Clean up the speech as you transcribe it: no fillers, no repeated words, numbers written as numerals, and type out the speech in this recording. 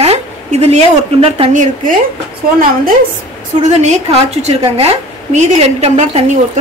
இதுலேயே ஒரு டம்ளர் தண்ணி இருக்குது. ஸோ நான் வந்து சுடுதண்ணியை காய்ச்சி வச்சுருக்கேங்க. மீதி 2 டம்ளர் தண்ணி ஊற்றணும்.